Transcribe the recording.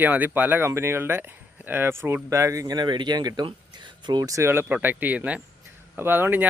മതി. പല കമ്പനികളുടെ ഫ്രൂട്ട് ബാഗ് ഇങ്ങനെ മേടിക്കാൻ കിട്ടും, ഫ്രൂട്ട്സുകൾ പ്രൊട്ടക്റ്റ് ചെയ്യുന്നത്. അപ്പോൾ അതുകൊണ്ട് ഞാൻ